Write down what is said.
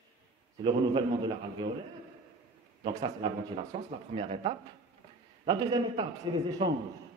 C'est le renouvellement de l'air alvéolaire. Donc ça, c'est la ventilation, c'est la première étape. La deuxième étape, c'est les échanges.